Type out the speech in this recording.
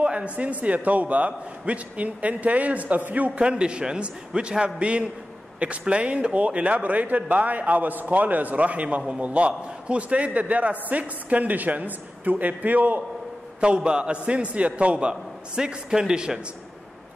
And sincere tawbah, which entails a few conditions which have been explained or elaborated by our scholars rahimahumullah, who state that there are 6 conditions to a pure tawbah, a sincere tawbah. 6 conditions.